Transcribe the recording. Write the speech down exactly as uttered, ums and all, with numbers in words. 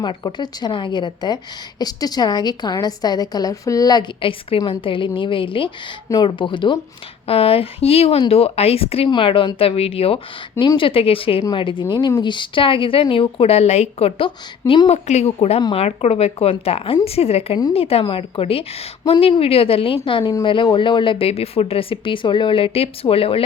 ಮಾಡಿಕೊಟ್ರೆ ಚೆನ್ನಾಗಿರುತ್ತೆ. ಎಷ್ಟು ಚೆನ್ನಾಗಿ ಕಾಣಿಸ್ತಾ ಇದೆ ಕಲರ್ಫುಲ್ಲಾಗಿ ಐಸ್ ಕ್ರೀಮ್ ಅಂತೇಳಿ ನೀವೇ ಇಲ್ಲಿ ನೋಡಬಹುದು. ಈ ಒಂದು ಐಸ್ ಕ್ರೀಮ್ ಮಾಡುವಂಥ ವಿಡಿಯೋ ನಿಮ್ಮ ಜೊತೆಗೆ ಶೇರ್ ಮಾಡಿದ್ದೀನಿ. ನಿಮ್ಗೆ ಇಷ್ಟ ಆಗಿದರೆ ನೀವು ಕೂಡ ಲೈಕ್ ಕೊಟ್ಟು ನಿಮ್ಮ ಮಕ್ಕಳಿಗೂ ಕೂಡ ಮಾಡಿಕೊಡ್ಬೇಕು ಅಂತ ಅನಿಸಿದರೆ ಖಂಡಿತ ಮಾಡಿಕೊಡಿ. ಮುಂದಿನ ವಿಡಿಯೋದಲ್ಲಿ ನಾನು ಇನ್ಮೇಲೆ ಒಳ್ಳೆ ಒಳ್ಳೆ baby food recipes, ಒಳ್ಳೆ ಒಳ್ಳೆ ಟಿಪ್ಸ್, ಒಳ್ಳೆ ಒಳ್ಳೆ.